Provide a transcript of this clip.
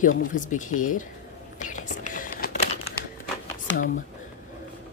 He'll move his big head. There it is. Some.